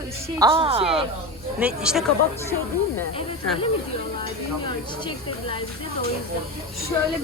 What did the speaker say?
Şey, Aa, ne işte kabak çiçeği değil mi? Evet, öyle mi diyorlar bilmiyorum. Çiçek dediler bize de o yüzden. Şöyle.